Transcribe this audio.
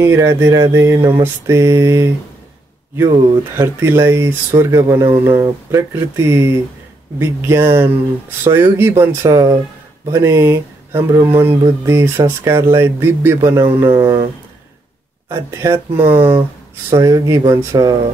राधे राधे, नमस्ते। यो धरतीलाई स्वर्ग बनाउन प्रकृति विज्ञान सहयोगी बन्छ भने हाम्रो मन बुद्धि संस्कारलाई दिव्य बनाउन आध्यात्म सहयोगी बन्छ।